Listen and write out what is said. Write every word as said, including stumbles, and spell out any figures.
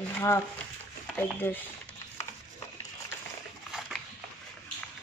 In half like this.